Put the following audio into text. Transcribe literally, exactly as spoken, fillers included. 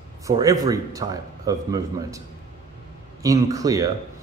for every type of movement in clear.